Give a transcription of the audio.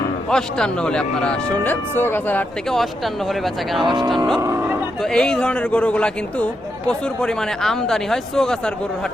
58 হলে আপনারা শুনলেন, চৌগাছার হাট থেকে 58 হলে বেচা কেনা, 58। তো এই ধরনের গরুগুলা কিন্তু প্রচুর পরিমাণে আমদানি হয় চৌগাছার গরুর হাট।